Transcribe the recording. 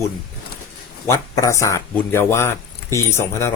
คุณ วัดปราสาทบุญญาวาสปี